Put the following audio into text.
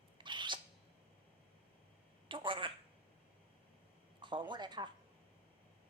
ทุกคนนะ ขอพูดเลยค่ะ